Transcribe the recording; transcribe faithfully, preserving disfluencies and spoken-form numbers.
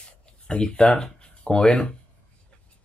Aquí está, como ven,